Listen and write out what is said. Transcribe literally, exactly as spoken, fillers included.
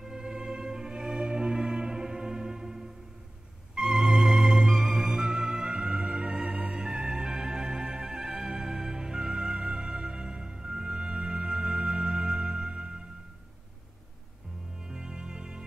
(no speech)